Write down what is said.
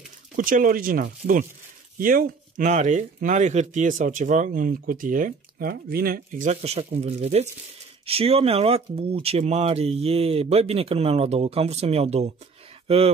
Cu cel original. Bun. Eu n-are hârtie sau ceva în cutie, da? Vine exact așa cum îl vedeți. Și eu mi-am luat, ce mare e, băi, bine că nu mi-am luat două, că am vrut să-mi iau două.